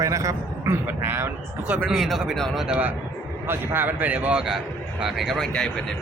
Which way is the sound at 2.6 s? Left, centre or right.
Right.